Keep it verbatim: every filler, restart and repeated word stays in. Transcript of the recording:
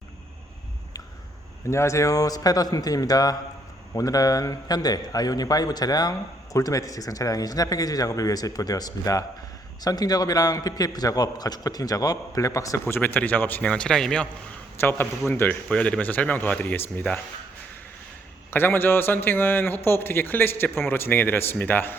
안녕하세요, 스파이더 틴팅입니다. 오늘은 현대 아이오닉 파이브 차량 골드 매트 색상 차량이 신차 패키지 작업을 위해서 입고되었습니다. 썬팅 작업이랑 PPF 작업, 가죽 코팅 작업, 블랙박스 보조 배터리 작업 진행한 차량이며 작업한 부분들 보여드리면서 설명 도와드리겠습니다. 가장 먼저 썬팅은 후퍼옵틱의 클래식 제품으로 진행해드렸습니다.